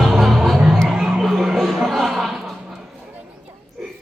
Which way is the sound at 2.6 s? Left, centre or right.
Centre.